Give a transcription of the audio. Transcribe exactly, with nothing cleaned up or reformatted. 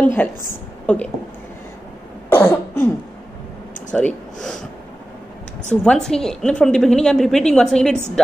Helps. Okay. Sorry. So once again, from the beginning, I'm repeating once again, it's.